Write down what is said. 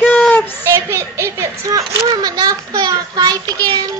If it's not warm enough, put on 5 again.